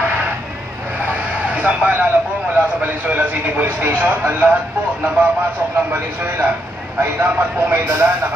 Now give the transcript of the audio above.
Isang paalala po mula sa Valenzuela City Police Station, ang lahat po na papasok ng Valenzuela ay dapat pong may dala na